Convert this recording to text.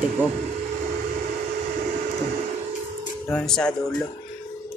Take off. Doon sa dulo.